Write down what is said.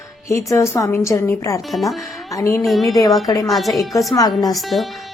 हीच स्वामींचरणी प्रार्थना. आणि नेहमी देवाकडे माझं एकच मागणं असतं.